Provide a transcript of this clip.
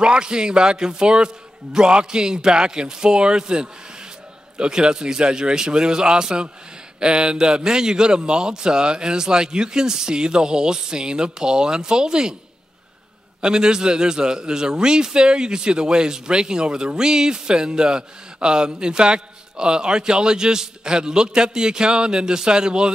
Rocking back and forth, rocking back and forth. And okay, that's an exaggeration, but it was awesome. And man, you go to Malta, and it's like you can see the whole scene of Paul unfolding. I mean, there's a reef there. You can see the waves breaking over the reef. And in fact, archaeologists had looked at the account and decided, well,